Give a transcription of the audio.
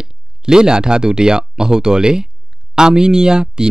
လေ့လာထားသူတယောက်မဟုတ်သော်လည်း အာမေးနီးယားပြည်